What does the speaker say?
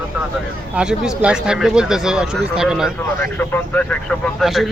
80 piece plus থাকবে বলতেছে, 100 piece থাকে না। 150, 150। 80।